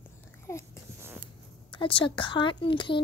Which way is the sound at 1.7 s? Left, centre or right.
Left.